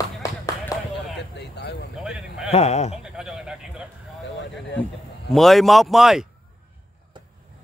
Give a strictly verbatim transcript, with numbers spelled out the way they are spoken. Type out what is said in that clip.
Mười một mười.